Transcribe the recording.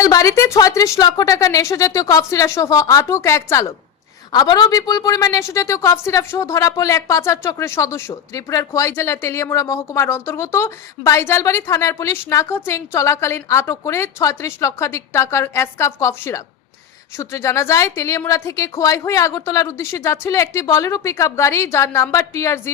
বাড়িতে 36 লক্ষ টাকা নেশাজাতীয় কফ সিরাপ সহ আটক এক চালক। আবারও বিপুল পরিমাণ নেশাজাতীয় কফ সিরাপ সহ ধরা পড়ল এক পাচার চক্রের সদস্য। ত্রিপুরার খোয়াই জেলার তেলিয়ামুড়া মহকুমার অন্তর্গত বাইজালবাড়ি থানার পুলিশ নাকা চেং চলাকালীন আটক করে 36 লক্ষাধিক টাকার এসকাফ কফ সিরাপ। সূত্রে জানা যায়, তেলিয়ামুড়া থেকে খোয়াই হয়ে আগরতলার উদ্দেশ্যে যাচ্ছিল একটি বলেরো পিকআপ গাড়ি, যার নাম্বার TR।